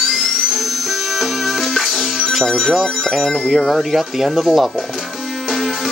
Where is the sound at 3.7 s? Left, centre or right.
Centre.